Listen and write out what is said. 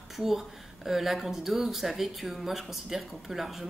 Pour la candidose, vous savez que moi je considère qu'on peut largement